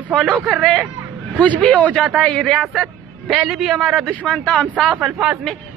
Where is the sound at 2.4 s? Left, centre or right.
Centre.